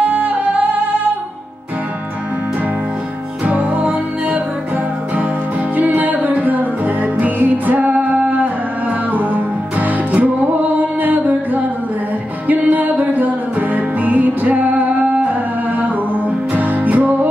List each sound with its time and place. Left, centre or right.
0.0 s music: right
3.4 s music: right
5.8 s music: right
16.5 s music: right